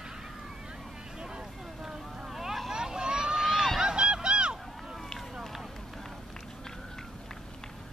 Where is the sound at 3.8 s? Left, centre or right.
Right.